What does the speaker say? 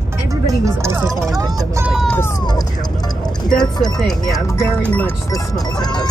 Everybody was also falling victim of like the small town of it all here. That's the thing, yeah, very much the small town.